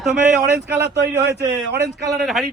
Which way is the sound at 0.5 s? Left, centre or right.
Right.